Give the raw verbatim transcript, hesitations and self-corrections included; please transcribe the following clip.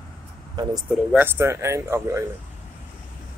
And is to the western end of the island.